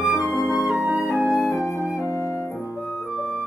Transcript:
(no speech)